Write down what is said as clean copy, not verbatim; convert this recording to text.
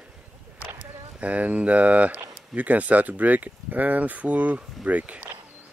And you can start to brake and full brake.